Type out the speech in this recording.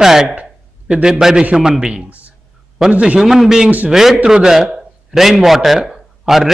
Contact by the human beings. Once the human beings wade through the rainwater or